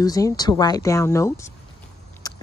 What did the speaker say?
Using to write down notes.